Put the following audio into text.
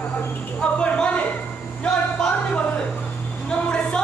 അപ്പോൾ മാനെ, ഞാൻ പറഞ്ഞു വന്നത് നമ്മുടെ.